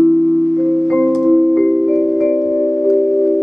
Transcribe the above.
(no speech)